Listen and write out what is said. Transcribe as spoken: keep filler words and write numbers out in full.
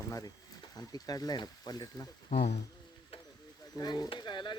होणार आहे आणि ती काढलाय ना पलटला. हां. तो.